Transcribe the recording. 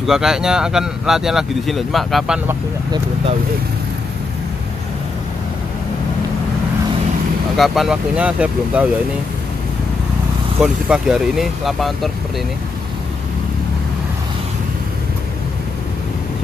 Juga kayaknya akan latihan lagi di sini. Cuma kapan waktunya saya belum tahu. Kapan waktunya saya belum tahu ya. Ini kondisi pagi hari ini lapangan Tor seperti ini.